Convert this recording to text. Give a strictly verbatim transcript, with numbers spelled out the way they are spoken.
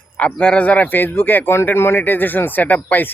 আপনারা যারা ফেসবুকে content monetization set up পাইছেন।